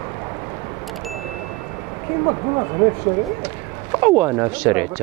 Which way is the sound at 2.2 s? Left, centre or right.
Right.